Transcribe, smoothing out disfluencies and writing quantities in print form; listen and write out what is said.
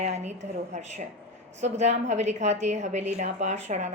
પાયાની ધરોહર છે. સુખધામ હવેલી ખાતે હવેલીના પાઠશાળાના.